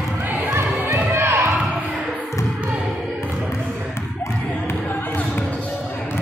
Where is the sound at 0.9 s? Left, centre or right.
Right.